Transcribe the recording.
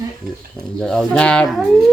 อยากเอาหญ้า